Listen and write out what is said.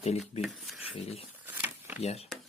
Delik bir şeylik yer.